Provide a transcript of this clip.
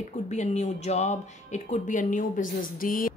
It could be a new job. It could be a new business deal.